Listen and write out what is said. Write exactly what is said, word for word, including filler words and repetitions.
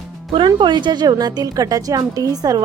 पुरणपोळीच्या जेवणातील कटाची आमटी ही सर्व.